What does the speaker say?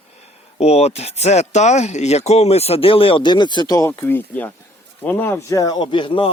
От, це та, яку ми садили 11 квітня. Вона вже обігнала.